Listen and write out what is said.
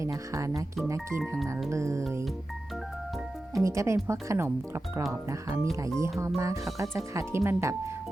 นะคะ น่ากินน่ากินทั้งนั้นเลย อันนี้ก็เป็นพวกขนมกรอบๆนะคะ มีหลายยี่ห้อมาก เขาก็จะคัดที่มันแบบ